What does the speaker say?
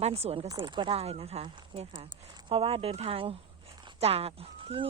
บ้านสวนเกษตรก็ได้นะคะเนี่ยค่ะ เพราะว่าเดินทาง จากที่นี่